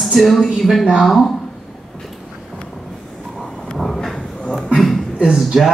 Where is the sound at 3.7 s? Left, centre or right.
Centre.